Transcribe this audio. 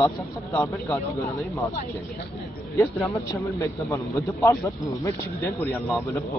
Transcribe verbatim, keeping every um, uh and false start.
Բացարձակ տարբեր կատեգորիաների մարդիկ ենք։ Ես դրա համար չեմ էլ մեկնաբանում, դա պարզ է, մենք չգիտենք, որ իրան Մանվելը։